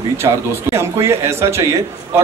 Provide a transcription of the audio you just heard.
भी चार दोस्तों, हमको ये ऐसा चाहिए और।